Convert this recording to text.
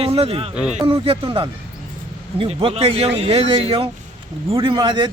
ఉన్నది నువ్వు చేస్తుండాలి. నీకు బొక్క వెయ్యం, ఏది వెయ్యం, గుడి మాదే.